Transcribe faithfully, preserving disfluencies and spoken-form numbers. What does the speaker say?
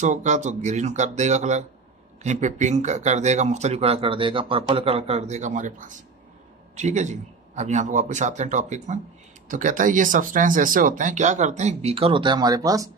होगा तो ग्रीन कर देगा कलर, कहीं पे पिंक कर देगा, मुख्तलिफ कलर कर देगा, पर्पल कलर कर देगा हमारे पास। ठीक है जी। अब यहाँ पे वापस आते हैं टॉपिक में। तो कहता है ये सब्सटेंस ऐसे होते हैं, क्या करते हैं, एक बीकर होता है हमारे पास।